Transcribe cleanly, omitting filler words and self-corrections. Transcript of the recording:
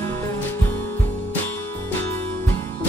(no speech)